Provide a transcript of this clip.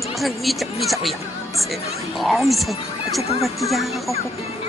Michao, michao ya. Oh, michao. Chupa.